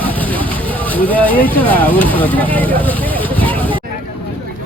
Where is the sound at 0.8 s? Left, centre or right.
Centre.